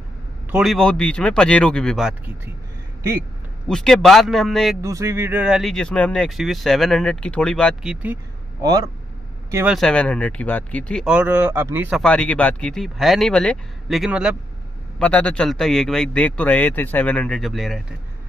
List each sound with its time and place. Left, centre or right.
0.5 s speech: centre
3.6 s speech: centre
4.8 s speech: centre
9.5 s speech: centre
9.8 s speech: centre
11.1 s speech: centre